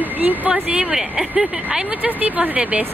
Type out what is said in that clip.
Imposible. Hay muchos tipos de beso.